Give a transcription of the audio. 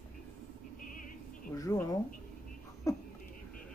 O João.